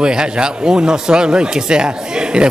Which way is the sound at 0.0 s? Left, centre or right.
Centre.